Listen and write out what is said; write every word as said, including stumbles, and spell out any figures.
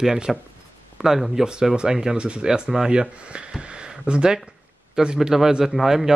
Ich habe leider noch nie auf Spellbox eingegangen, das ist das erste Mal hier. Das ist ein Deck, das ich mittlerweile seit einem halben Jahr